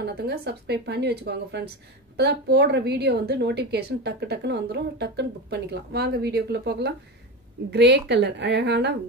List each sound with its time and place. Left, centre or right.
0.0 s a woman's voice: right